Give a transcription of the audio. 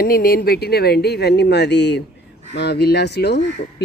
అన్నీ నేను పెట్టినవండి. ఇవన్నీ మా విల్లాస్లో.